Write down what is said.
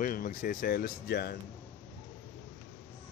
Uy, magseselos dyan.